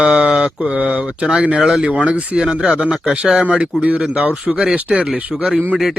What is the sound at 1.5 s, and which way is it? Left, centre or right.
Speech, centre.